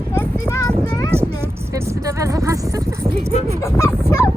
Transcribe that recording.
Hepsini az veren mi? Hepsini veremezsin. Çok.